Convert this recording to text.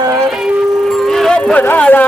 Iro podala.